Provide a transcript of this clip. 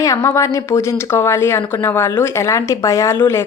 అమ్మవారిని పూజించుకోవాలి అనుకున్న వాళ్ళు ఎలాంటి భయాలు.